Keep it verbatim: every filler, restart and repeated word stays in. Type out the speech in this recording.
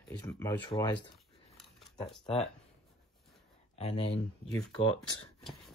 Is motorized. That's that. And then you've got